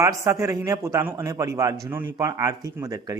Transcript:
સાથે રહીને પોતાનું અને પરિવારજનોની પણ આર્થિક મદદ કરી.